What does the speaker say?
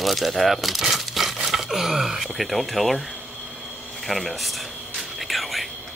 Let that happen. Okay, don't tell her. I kind of missed. It got away.